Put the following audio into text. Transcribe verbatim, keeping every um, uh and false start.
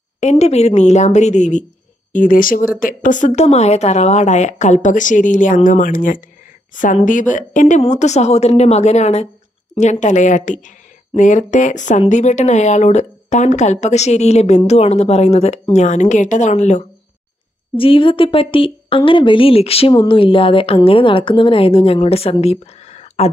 എന്റെ പേര് നീലാംബരി ദേവി. ഈ ദേശപുരത്തെ പ്രസിദ്ധമായ തറവാടായ കൽപ്പകശ്ശേരിയിലെ അംഗമാണ് ഞാൻ. സന്ദീപ് എന്റെ മൂത്ത സഹോദരന്റെ മകനാണ്. ഞാൻ തലയാട്ടി. നേരത്തെ സന്ദീപേട്ടൻ അയാളോട് താൻ കൽപ്പകശ്ശേരിയിലെ ബന്ധുവാണെന്ന് പറയുന്നത് ഞാനും കേട്ടതാണല്ലോ. ജീവിതത്തെപ്പറ്റി അങ്ങനെ വലിയ ലക്ഷ്യമൊന്നുമില്ലാതെ അങ്ങനെ നടക്കുന്നവനായിരുന്നു ഞങ്ങളുടെ സന്ദീപ്.